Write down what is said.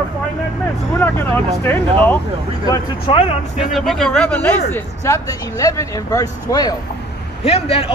Finite man, so we're not going to understand it all, but to try to understand it, the book of Revelation, chapter 11 and verse 12. Him that